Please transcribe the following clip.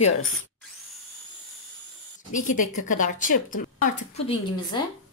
Çırpıyoruz. Bir iki dakika kadar çırptım. Artık pudingimize